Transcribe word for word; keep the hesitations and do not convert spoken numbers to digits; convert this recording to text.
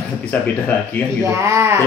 Bisa beda lagi kan gitu. Iya.